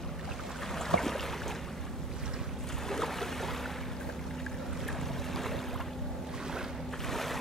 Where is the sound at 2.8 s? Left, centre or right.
Centre.